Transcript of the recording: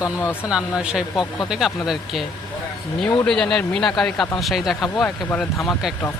তন্ময় হোসেন আন্নয় শাড়ির পক্ষ থেকে আপনাদেরকে নিউ ডিজাইনের মিনাকারি কাতান শাড়ি দেখাবো, একেবারে ধামাকা একটা।